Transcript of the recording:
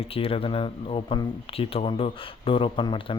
Key ಇರೋದನ್ನು open key ತೊಗೊಂಡು door open ಮಾಡ್ತಾನೆ.